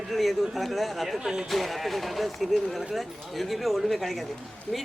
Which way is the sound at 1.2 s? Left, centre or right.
Centre.